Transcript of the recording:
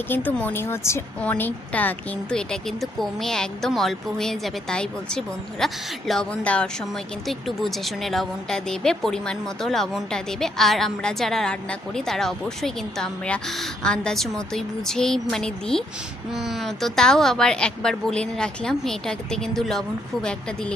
কিন্তু মনে হচ্ছে অনেকটা, কিন্তু এটা কিন্তু কমে একদম অল্প হয়ে যাবে। তাই বলছি বন্ধুরা, লবণ দেওয়ার সময় কিন্তু একটু বুঝে শুনে লবণটা দেবে, পরিমাণ মতো লবণটা দেবে। আর আমরা যারা রান্না করি তারা অবশ্যই কিন্তু আমরা আন্দাজ মতোই বুঝেই মানে দিই। তো তাও আবার একবার বলে রাখলাম, এটাতে কিন্তু লবণ খুব একটা দিলে।